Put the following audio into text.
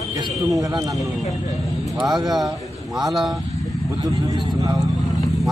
Guest ముంగల నన్ను బాగా మాల బుద్ధులు చూపిస్తున్నావు.